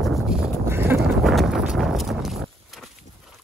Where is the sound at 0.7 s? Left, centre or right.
Centre.